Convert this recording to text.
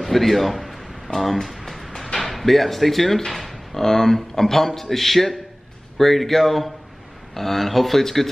Video. But yeah, stay tuned. I'm pumped as shit, ready to go, and hopefully it's a good